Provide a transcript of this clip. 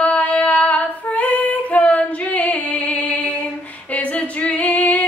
My African dream is a dream.